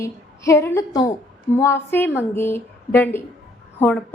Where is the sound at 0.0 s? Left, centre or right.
Centre.